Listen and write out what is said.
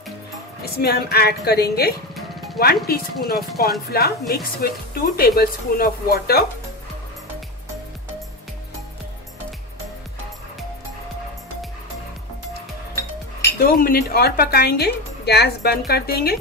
इसमें हम ऐड करेंगे 1 teaspoon of cornflour mix with 2 tablespoon of water. 2 minute और पकाएंगे, गैस बंद कर देंगे।